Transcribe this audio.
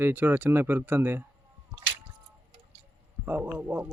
చూడ చిన్నగా పెరుగుతుంది.